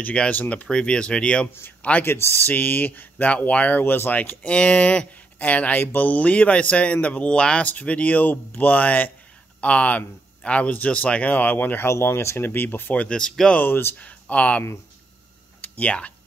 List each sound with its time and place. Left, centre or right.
0.0 s speech: centre
0.3 s speech: left
4.6 s speech: centre; by 11.9 s left
11.9 s speech: left
12.9 s speech: centre
13.6 s speech: left
14.3 s speech: left
15.6 s speech: left